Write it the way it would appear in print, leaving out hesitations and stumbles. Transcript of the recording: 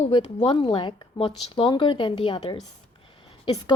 With one leg much longer than the others. Is.